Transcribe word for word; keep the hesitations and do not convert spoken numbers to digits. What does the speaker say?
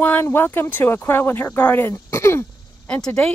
Welcome to A Crow in Her Garden. And today